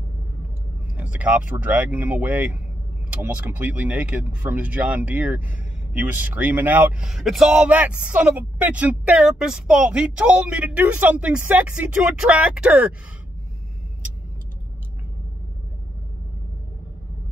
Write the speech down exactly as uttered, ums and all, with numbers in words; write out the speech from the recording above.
As the cops were dragging him away, almost completely naked from his John Deere, he was screaming out, "It's all that son of a bitch and therapist's fault. He told me to do something sexy to attract her."